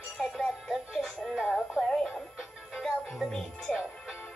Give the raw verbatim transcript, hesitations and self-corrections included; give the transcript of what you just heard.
I bet the fish in the aquarium felt the beat too.